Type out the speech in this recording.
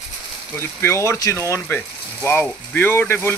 तो जी pure chinon पे, wow beautiful.